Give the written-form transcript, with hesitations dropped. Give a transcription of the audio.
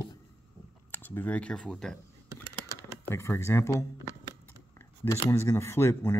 So be very careful with that. Like for example, this one is going to flip whenever